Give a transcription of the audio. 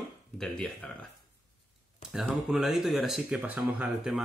del 10, la verdad. La dejamos por un ladito y ahora sí que pasamos al tema.